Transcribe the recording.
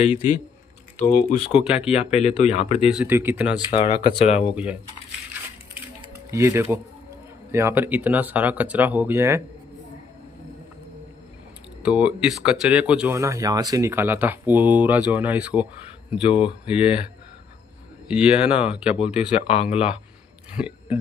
गई थी, तो उसको क्या किया, पहले तो यहाँ पर देख सकते हो कितना सारा कचरा हो गया है। ये देखो यहाँ पर इतना सारा कचरा हो गया है। तो इस कचरे को जो है ना यहाँ से निकाला था पूरा, जो है ना इसको जो ये है ना क्या बोलते हैं इसे, आंगला।